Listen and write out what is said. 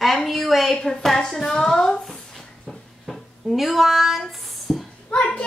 MUA Professionals, Nuance.